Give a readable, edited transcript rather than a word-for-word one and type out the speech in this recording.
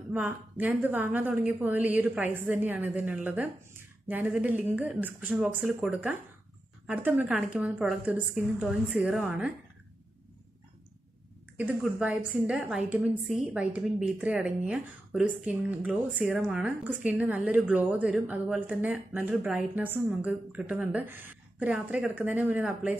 ഞാനിത് വാങ്ങാൻ തുടങ്ങിയപ്പോൾ മുതൽ ഈ ഒരു പ്രൈസ് തന്നെയാണ് ഇതിനുള്ളത്. ഞാനിതിന്റെ ലിങ്ക് ഡിസ്ക്രിപ്ഷൻ ബോക്സിൽ കൊടുക്കാം. അടുത്ത നമ്മൾ കാണിക്കാൻ പോകുന്ന പ്രോഡക്റ്റ് ഒരു skin glowing serum ആണ്. ഇത് good വൈബ്സിന്റെ vitamin C, vitamin B3 അടങ്ങിയ ഒരു സ്കിൻ ഗ്ലോ സീറമാണ്. നമുക്ക് സ്കിന്നിന് നല്ലൊരു ഗ്ലോ തരും, അതുപോലെ തന്നെ നല്ലൊരു ബ്രൈറ്റ്നസ്സും നമുക്ക് കിട്ടുന്നുണ്ട്. ഇപ്പോൾ രാത്രി കിടക്കുന്നതിന് മുന്നേ അപ്ലൈ